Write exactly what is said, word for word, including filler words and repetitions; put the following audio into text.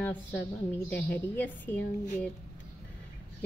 आप सब? उम्मीद है खैरियत से होंगे।